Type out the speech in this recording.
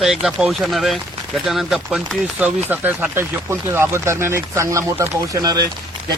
एकदा पाऊस येणार आहे. त्याच्यानंतर 25, 26, 27, 28, 29 ऑगस्ट दरम्यान एक चांगला मोठा पाऊस येणार आहे.